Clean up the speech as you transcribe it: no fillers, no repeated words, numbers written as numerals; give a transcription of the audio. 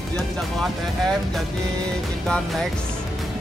Dia tidak bawa ATM, jadi kita next.